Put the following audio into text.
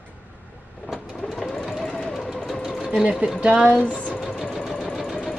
And if it does,